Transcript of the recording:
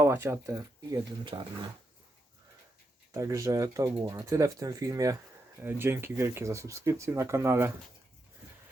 Łaciate i jeden czarny. Także to było na tyle w tym filmie. Dzięki wielkie za subskrypcję na kanale.